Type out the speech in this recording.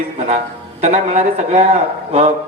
म्हणा, त्यांना मिळणारे सगळ्या.